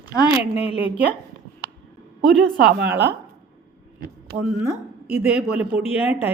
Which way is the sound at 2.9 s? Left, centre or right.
Centre.